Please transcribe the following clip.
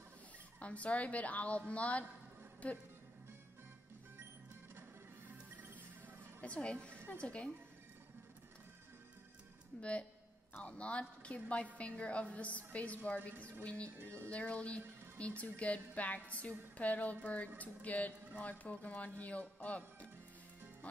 I'm sorry, but I'll not put... It's okay. That's okay. But I'll not keep my finger off the spacebar because we literally need to get back to Petalburg to get my Pokemon heal up.